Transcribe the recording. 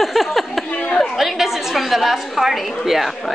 I think this is from the last party. Yeah, right.